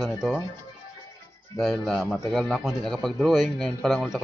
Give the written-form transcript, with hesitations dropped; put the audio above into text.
Nito. Dahil matagal na ako hindi nakapag-drawing, ngayon pa lang ulit ako.